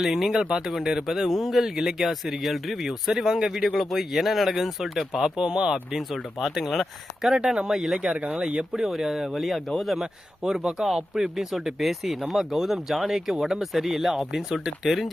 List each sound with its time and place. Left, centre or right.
0.0 s speech: centre
5.4 s speech: centre
6.0 s speech: centre
7.3 s speech: centre
10.4 s speech: centre